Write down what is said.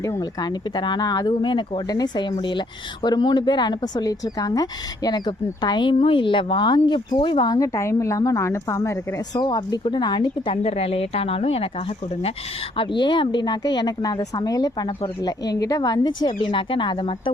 உங்களுக்கு அனுப்பி தரேன். ஆனால் அதுவுமே எனக்கு உடனே செய்ய முடியல. ஒரு 3 பேர் அனுப்ப சொல்லிட்டு இருக்காங்க. எனக்கு டைமும் இல்லை, வாங்கி போய் வாங்க டைம் இல்லாமல் நான் அனுப்பாமல் இருக்கிறேன். ஸோ அப்படி கூட நான் அனுப்பி தந்துடுறேன், லேட்டானாலும் எனக்காக கொடுங்க. ஏன் அப்படின்னாக்கா எனக்கு நான் அதை சமையலே பண்ண போகிறதில்ல. என்கிட்ட வந்துச்சு அப்படின்னாக்கா நான் அதை மற்ற